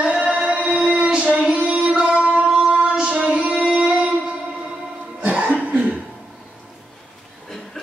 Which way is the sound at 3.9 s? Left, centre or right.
Right.